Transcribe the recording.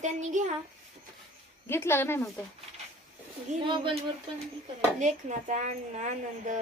त्यांनी घ्या. घेतला का नाही मग तो? मोबाईलवर पण. लेखनाचा आनंद.